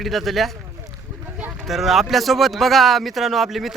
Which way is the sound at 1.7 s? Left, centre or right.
Centre.